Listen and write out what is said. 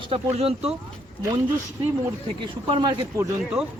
5টা পর্যন্ত, মঞ্জুশ্রী মোড় থেকে সুপার মার্কেট পর্যন্ত।